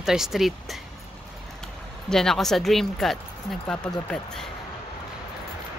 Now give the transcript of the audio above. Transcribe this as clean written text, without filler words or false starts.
Street. Diyan ako sa Dream Cut nagpapagupit.